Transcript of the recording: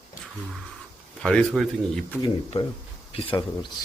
바리스 홀딩이 이쁘긴 이뻐요. 비싸서 그렇지.